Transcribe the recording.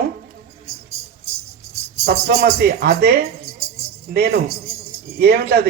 తత్వమసి అదే నేను. ఏమిటది?